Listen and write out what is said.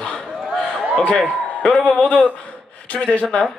오케이, 여러분 모두 준비되셨나요?